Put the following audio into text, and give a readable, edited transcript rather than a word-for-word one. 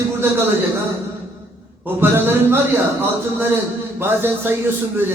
Burada kalacak ha. O paraların var ya, altınların, bazen sayıyorsun böyle.